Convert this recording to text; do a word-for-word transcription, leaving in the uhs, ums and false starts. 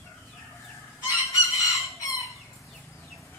(no speech)